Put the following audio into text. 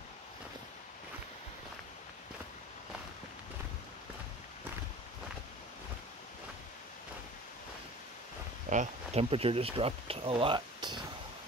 Temperature just dropped a lot.